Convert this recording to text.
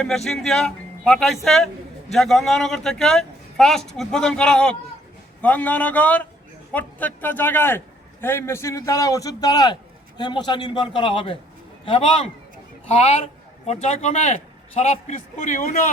Machine দিয়া পাঠাইছে যে গঙ্গানগর থেকে ফার্স্ট উদ্বোধন করা হোক। গঙ্গানগর প্রত্যেকটা জায়গায় এই মেশিন দ্বারা, ওষুধ দ্বারা এই মশা নির্মূল করা হবে এবং আর পর্যায়ক্রমে সারা পিরোজপুর ইউনিয়ন।